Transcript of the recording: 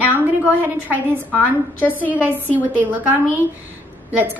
Now I'm gonna go ahead and try these on just so you guys see what they look on me. Let's go.